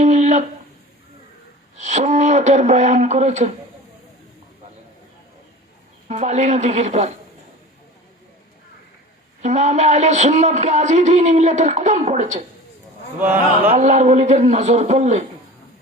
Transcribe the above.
মিল্লাত সুন্নিয়তের বয়ান করেছেন বালিনা দিঘির পার। ইমামে আহলে সুন্নাত গাজী দ্বীন মিল্লাতের কদম পড়েছে। আল্লাহর ওলিদের নজর পড়লে।